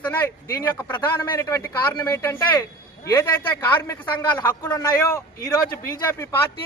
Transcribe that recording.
దీని యొక్క ప్రధానమైనటువంటి కారణం ఏంటంటే, ఏదైతే కార్మిక సంఘాల హక్కులు ఉన్నాయో ఈరోజు బీజేపీ పార్టీ.